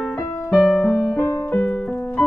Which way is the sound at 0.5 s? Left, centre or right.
Centre.